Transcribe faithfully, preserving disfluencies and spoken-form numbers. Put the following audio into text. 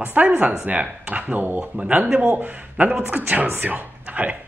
スタイムさんですね、あの、まあ、何でも、何でも作っちゃうんですよ。はい。